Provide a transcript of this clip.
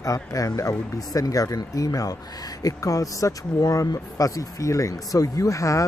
up and I would be sending out an email. It caused such warm, fuzzy feelings. So you have